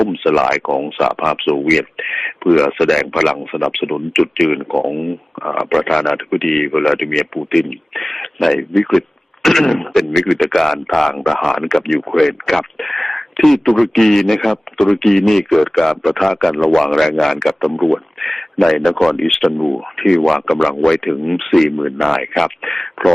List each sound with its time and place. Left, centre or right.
0.0 s speech: centre